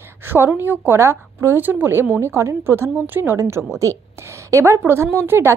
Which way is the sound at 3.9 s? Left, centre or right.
Left.